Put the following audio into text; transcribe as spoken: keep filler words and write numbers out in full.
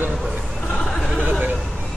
よかったね。よかったよ。